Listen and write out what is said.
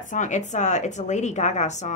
Song. It's a Lady Gaga song.